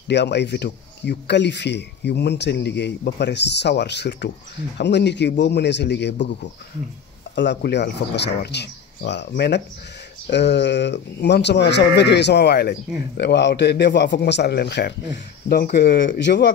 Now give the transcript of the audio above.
Di am ay véto yu qualifié, yu mën seen liggéey ba pare sawar surtout. Xam nga, nit ki boo mënee sa liggéey, bëgg ko, ala kulli haal foog nga sawar ci. Waaw, mais nag man sama véto yi sama waay lañ. Waaw, te des fois foog ma sànni leen xeer. Donc je vois.